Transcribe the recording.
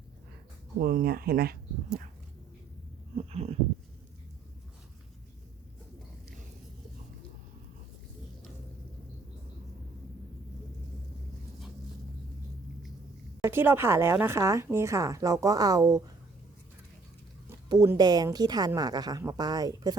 ตรงเนี้ยเห็นไหม ที่เราผ่าแล้วนะคะ นี่ค่ะ เราก็เอา ปูนแดงที่ทานหมากอะค่ะ มาป้ายเพื่อ